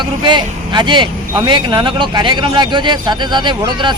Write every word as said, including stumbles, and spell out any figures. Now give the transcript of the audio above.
ભાગરૂપે આજે અમે એક નાનકડો કાર્યક્રમ રાખ્યો છે. સાથે સાથે વડોદરા.